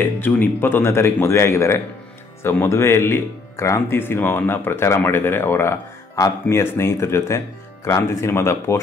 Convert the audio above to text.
June 21ನೇ ತಾರೀಕು ಮದುವೆ ಆಗಿದ್ದಾರೆ. ಸೊ ಮದುವೆಯಲ್ಲಿ ಕ್ರಾಂತಿ ಸಿನಿಮಾವನ್ನು ಪ್ರಚಾರ ಮಾಡಿದ್ದಾರೆ ಅವರ ಆತ್ಮೀಯ ಸ್ನೇಹಿತರ ಜೊತೆ. ಕ್ರಾಂತಿ ಸಿನಿಮಾದ ಪೋಸ್ಟ್.